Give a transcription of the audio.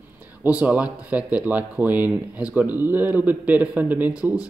Also, I like the fact that Litecoin has got a little bit better fundamentals.